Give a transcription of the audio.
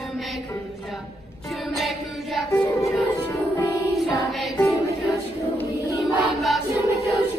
Tumekuja, tumekuja, kuja, tumekuja, kuimba.